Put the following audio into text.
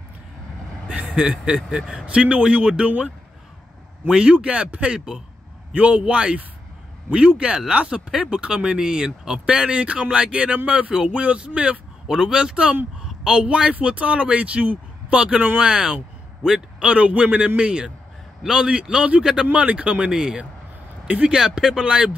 She knew what he was doing. When you got paper, your wife, when you got lots of paper coming in, a fat income like Eddie Murphy or Will Smith or the rest of them, a wife will tolerate you fucking around with other women and men. Long as you got the money coming in. If you got paper like